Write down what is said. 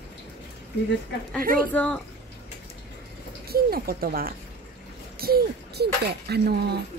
いいですか？あ、どうぞ。金のことは、金って。